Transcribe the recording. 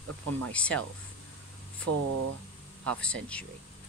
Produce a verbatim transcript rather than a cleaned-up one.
upon myself for half a century.